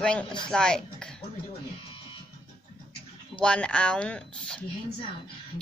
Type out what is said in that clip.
Drinks like 1 ounce. He hangs out.